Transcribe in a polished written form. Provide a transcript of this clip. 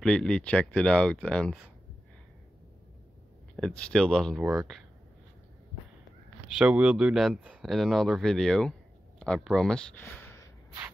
Completely checked it out and it still doesn't work. So we'll do that in another video, I promise.